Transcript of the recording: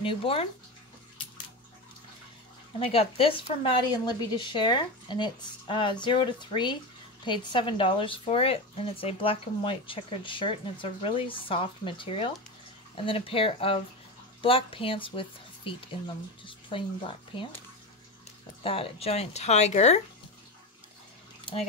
Newborn. And I got this for Maddie and Libby to share, and it's 0 to 3. Paid $7 for it, and it's a black and white checkered shirt, and it's a really soft material. And then a pair of black pants with feet in them, just plain black pants. Got that at Giant Tiger. And I